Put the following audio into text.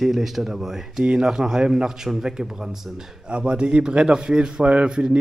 Teelichter dabei, die nach einer halben Nacht schon weggebrannt sind. Aber die brennen auf jeden Fall für die